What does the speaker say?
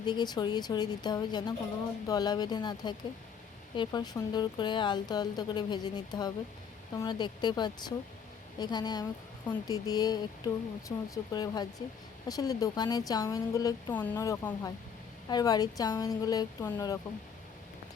দিকে ছড়িয়ে ছড়িয়ে দিতে হবে যেন কোনো দলা বেঁধে না থাকে। এরপর সুন্দর করে আলতো আলতো করে ভেজে নিতে হবে। তোমরা দেখতেই পাচ্ছ এখানে আমি খুন্তি দিয়ে একটু উঁচু উঁচু করে ভাজছি। আসলে দোকানের চাউমিনগুলো একটু অন্যরকম হয় আর বাড়ির চাউমিনগুলো একটু অন্যরকম।